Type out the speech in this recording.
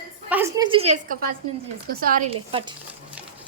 First నుంచి చేసుకో, first నుంచి చేసుకో. సారీలే, పట్టు.